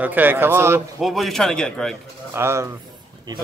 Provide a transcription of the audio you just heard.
Okay, come on. What were you trying to get, Greg?